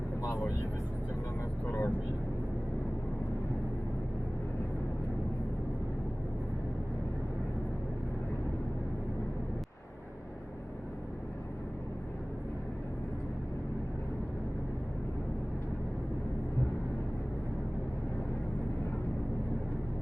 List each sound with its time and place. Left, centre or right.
1.6 s vehicle: left